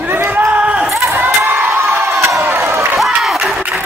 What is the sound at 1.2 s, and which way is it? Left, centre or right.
Crowd, right.